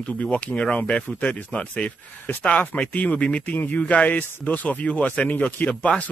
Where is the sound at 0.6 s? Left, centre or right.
Centre.